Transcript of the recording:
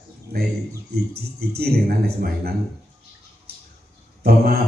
ในอีกที่หนึ่งนั้นในสมัยนั้น ต่อมา